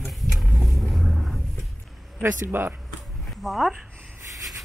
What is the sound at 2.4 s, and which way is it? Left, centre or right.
Speech, right.